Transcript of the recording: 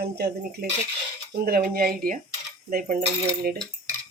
ಅಂಚಾದ್ ನಿಕ್ಲೆಗ್ ಉಂದುಲ ಒಂಜಿ ಐಡಿಯಾ. ದಾಯೆ ಪಂಡ ಒಂಜಿ ಒಳ್ಳೆಡ್.